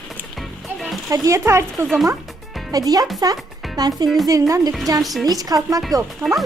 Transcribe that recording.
Evet. Hadi yat artık o zaman. Hadi yat sen. Ben senin üzerinden dökeceğim şimdi. Hiç kalkmak yok. Tamam mı?